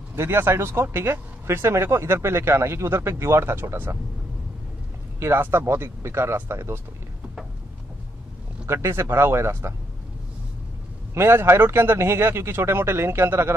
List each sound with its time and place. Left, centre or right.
0.1 s speech: right
5.2 s speech: right
8.6 s speech: right
11.1 s speech: right